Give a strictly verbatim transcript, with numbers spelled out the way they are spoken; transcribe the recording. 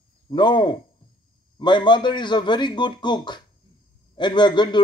No, my mother is a very good cook and we are going to